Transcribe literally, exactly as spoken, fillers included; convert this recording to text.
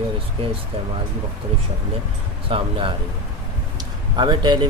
और इसके इस्तेमाल की मुख्तलिफ़ शक्लें सामने आ रही हैं। हमें टेली।